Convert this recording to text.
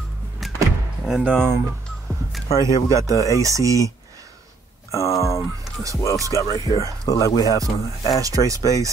And right here we got the AC. That's what else we got right here. Look like we have some ashtray space.